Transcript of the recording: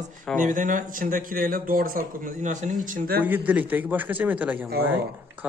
Nebida ina ichida keraklab dori solib qo'yibmiz. Inashining ichida Bu yeddilikdagi boshqacha metal ekan bu.